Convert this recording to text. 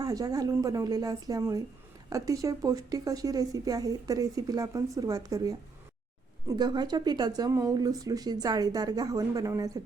भाज्या घालून बनवलेलं असल्यामुळे अतिशय पौष्टिक अशी रेसिपी आहे. तर रेसिपीला आपण सुरुवात करूया. गव्हाच्या पिठाचं मऊ लुसलुशीत जाळीदार घावण बनवण्यासाठी.